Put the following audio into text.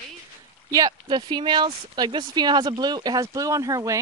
Yep, the females, like this female has a blue, it has blue on her wing.